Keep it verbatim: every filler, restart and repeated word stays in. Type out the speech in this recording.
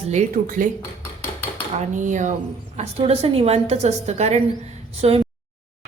Late उठले आणि अम, आज थोडंसं निवांतच असतं, कारण स्वयं.